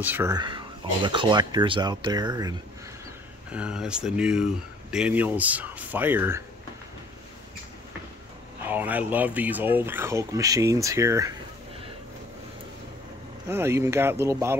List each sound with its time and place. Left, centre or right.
0.0 s speech: centre
3.5 s speech: centre
8.6 s speech: centre
13.5 s speech: centre